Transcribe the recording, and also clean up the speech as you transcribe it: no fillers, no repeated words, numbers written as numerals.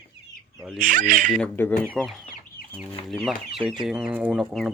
Bali, dinagdagan ko lima. So ito yung una kong.